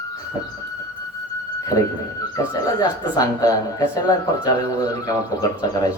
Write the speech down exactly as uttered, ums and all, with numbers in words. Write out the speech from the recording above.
खरं की नाही? कशाला जास्त सांगता, कशाला प्रचार रिकामा फुकटचा करायचा?